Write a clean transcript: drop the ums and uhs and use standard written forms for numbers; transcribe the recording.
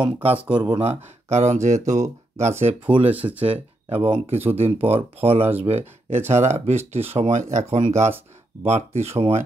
কাজ করব না, কারণ যেহেতু গাছে ফুল এসেছে এবং কিছুদিন পর ফল আসবে। এছাড়া বৃষ্টির সময় এখন গাছ বাড়তি সময়।